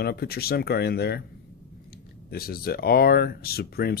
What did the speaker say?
Gonna put your SIM card in there. This is the Rsupreme